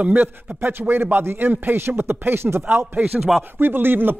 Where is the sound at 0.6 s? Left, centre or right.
Right.